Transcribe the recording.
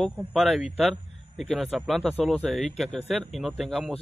Poco para evitar de que nuestra planta solo se dedique a crecer y no tengamos.